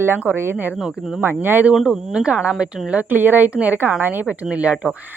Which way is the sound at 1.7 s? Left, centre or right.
Centre.